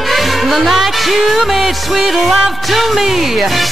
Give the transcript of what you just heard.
The night you made sweet love to me.